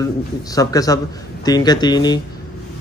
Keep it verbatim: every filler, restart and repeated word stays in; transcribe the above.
सब के सब तीन के तीन ही।